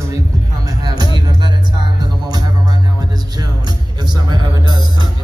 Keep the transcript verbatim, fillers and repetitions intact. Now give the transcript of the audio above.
We can come and have an even better time than the one we're having right now in this June, if summer ever does come.